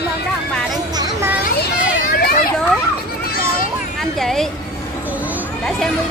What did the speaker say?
Cảm ơn các ông bà đi. Cô chú, anh chị đã xem video.